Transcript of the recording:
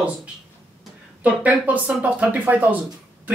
तो 10% ऑफ 35,000।